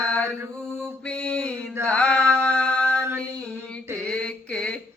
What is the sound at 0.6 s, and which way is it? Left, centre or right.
Mantra, centre.